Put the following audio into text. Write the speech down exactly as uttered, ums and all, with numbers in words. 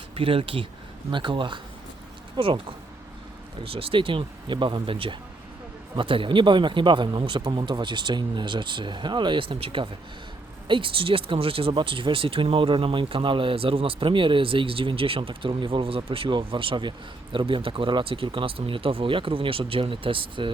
Pirelki na kołach. W porządku. Także stay tuned, niebawem będzie materiał. Niebawem jak niebawem, no muszę pomontować jeszcze inne rzeczy, ale jestem ciekawy. E X trzydzieści możecie zobaczyć w wersji Twin Motor na moim kanale, zarówno z premiery Z X dziewięćdziesiąt, na którą mnie Volvo zaprosiło w Warszawie. Robiłem taką relację kilkunastominutową, jak również oddzielny test.